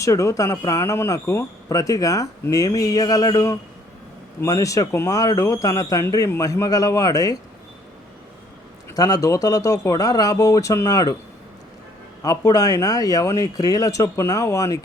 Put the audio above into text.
మనుష్యుడు తన ప్రాణమునకు ప్రతిగా నేమి ఇయ్యగలడు? మనుష్య కుమారుడు తన తండ్రి మహిమగలవాడై తన దూతలతో కూడా రాబోవుచున్నాడు. అప్పుడాయన ఎవని క్రియల చొప్పున వానికి.